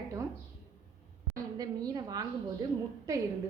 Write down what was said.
இந்த மீனை வாங்கும்போது முட்டை இருந்து.